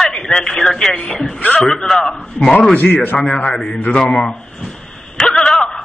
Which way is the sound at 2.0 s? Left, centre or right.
Centre.